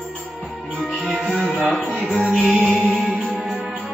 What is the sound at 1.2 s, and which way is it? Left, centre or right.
Music, centre.